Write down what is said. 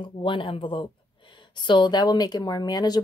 One envelope. So that will make it more manageable.